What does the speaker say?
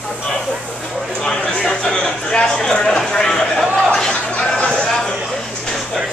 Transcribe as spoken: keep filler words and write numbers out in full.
Oh, oh, you just want another drink. Ask him for another drink.